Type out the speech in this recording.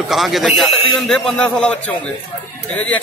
कहाँ के थे? क्या? तकरीबन थे 15-16 बच्चे होंगे। ठीक है जी।